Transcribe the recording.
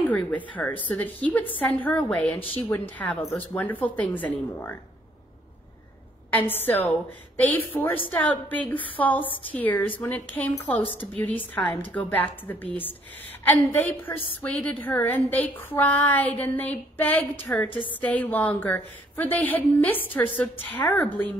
Angry with her so that he would send her away and she wouldn't have all those wonderful things anymore. And so they forced out big false tears when it came close to Beauty's time to go back to the Beast. And they persuaded her and they cried and they begged her to stay longer, for they had missed her so terribly.